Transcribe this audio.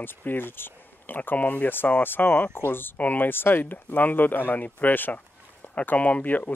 Spirit. Akamwambia, "Sawa sawa, 'cause on my side landlord anani pressure." Akamwambia.